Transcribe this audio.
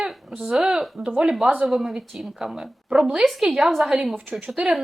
з доволі базовими відтінками. Про блиски я взагалі мовчу. 4.